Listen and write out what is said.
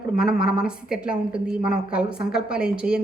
మనం మన మనస్థితి ఎట్లా ఉంటుంది, మనం సంకల్పాలు ఏం చేయం.